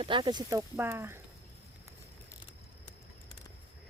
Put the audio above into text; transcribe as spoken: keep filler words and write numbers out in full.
ตาก็สิตกบ่า